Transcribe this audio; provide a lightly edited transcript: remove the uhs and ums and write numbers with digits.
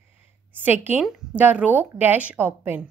Second, the rock dash open.